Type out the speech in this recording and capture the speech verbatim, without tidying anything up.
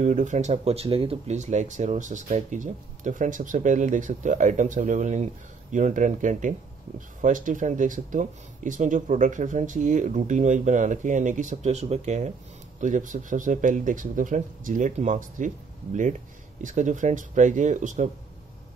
Video friends आपको अच्छी लगी तो please like, share और सब्सक्राइब कीजिए। तो फ्रेंड्स सबसे पहले देख सकते हो items available in unit and canteen. First friend देख सकते हो इसमें जो प्रोडक्ट है फ्रेंड्स ये रूटीन वाइज बना रखे हैं, यानी कि सबसे सुबह क्या है तो जब सब सबसे पहले देख सकते हो friends Gillette Mark three blade, इसका जो फ्रेंड्स प्राइस है उसका।